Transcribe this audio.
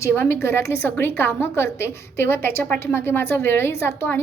जेव्हा मी घरातली सगळी कामं करते तेव्हा त्याच्या पाठीमागे माझा वेळही जातो आणि.